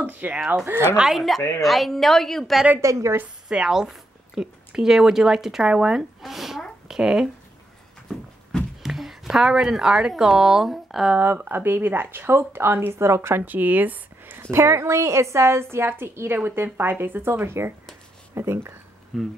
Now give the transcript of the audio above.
Joe. I know you better than yourself. PJ, would you like to try one? Uh-huh. Okay. Power read an article of a baby that choked on these little crunchies. Apparently, it says you have to eat it within 5 days. It's over here, I think.